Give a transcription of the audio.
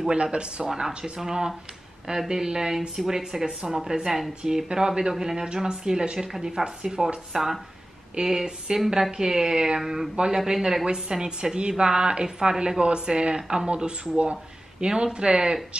Quella persona. Ci sono delle insicurezze che sono presenti, però vedo che l'energia maschile cerca di farsi forza e sembra che voglia prendere questa iniziativa e fare le cose a modo suo. Inoltre.